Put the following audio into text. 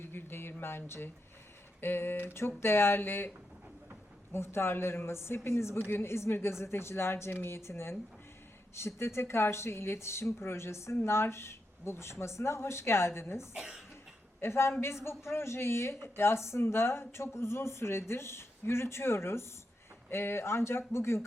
Gül Değirmenci, çok değerli muhtarlarımız, hepiniz bugün İzmir Gazeteciler Cemiyeti'nin şiddete karşı iletişim projesi NAR buluşmasına hoş geldiniz. Efendim, biz bu projeyi aslında çok uzun süredir yürütüyoruz. Ancak bugün